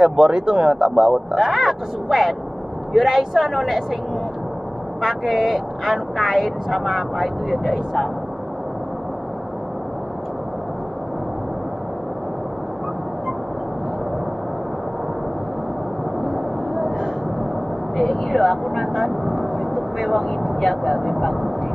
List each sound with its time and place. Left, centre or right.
0.0 s speech: right
1.1 s speech: centre
5.0 s speech: centre
16.3 s vehicle: centre
17.9 s speech: centre
18.8 s vehicle: centre
20.6 s speech: centre